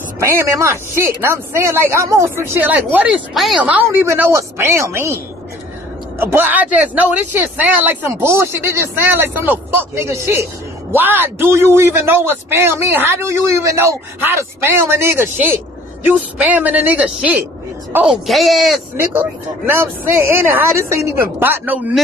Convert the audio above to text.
Spamming my shit. And I'm saying, like, I'm on some shit like, what is spam? I don't even know what spam means. But I just know this shit sound like some bullshit. This just sound like some little fuck nigga shit. Why do you even know what spam mean? How do you even know how to spam a nigga shit? You spamming a nigga shit. Oh, gay ass nigga. Now I'm saying, anyhow, this ain't even about no nigga.